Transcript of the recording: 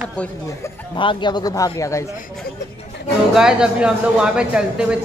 सबको, इसलिए भाग गया वो, भाग गया गाइस। तो गाइस अभी हम लोग वहाँ पे चलते हुए।